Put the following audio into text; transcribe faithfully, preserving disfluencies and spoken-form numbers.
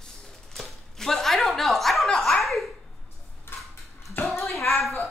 But I don't know. I don't know. I don't really have